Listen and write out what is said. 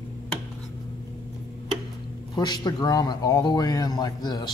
Push the grommet all the way in like this.